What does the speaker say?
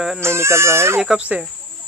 नहीं निकल रहा है, ये कब से है?